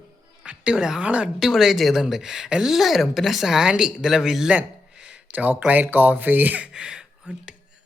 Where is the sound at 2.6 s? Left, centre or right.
Centre.